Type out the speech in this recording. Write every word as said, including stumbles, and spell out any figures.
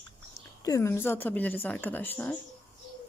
Düğümümüzü atabiliriz arkadaşlar.